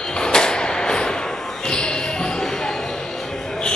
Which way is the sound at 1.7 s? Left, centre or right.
Left.